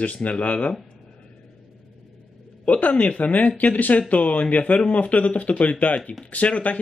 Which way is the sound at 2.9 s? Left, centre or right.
Left.